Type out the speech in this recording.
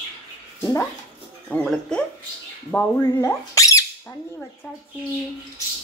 இந்த உங்களுக்கு பவுலில் தண்ணி வச்சாச்சு.